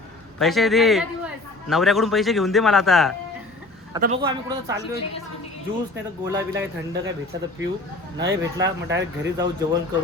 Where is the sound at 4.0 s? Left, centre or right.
Centre.